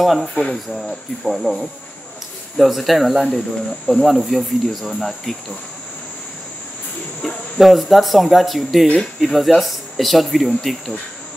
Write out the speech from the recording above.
Someone who follows people a lot. There was a time I landed on one of your videos on TikTok. There was that song that you did. It was just a short video on TikTok.